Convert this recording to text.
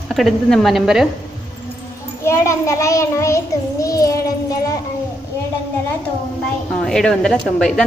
అక్కడ ఎంత ఉందమ్మా నెంబరు? 789, 790. 790. దాని.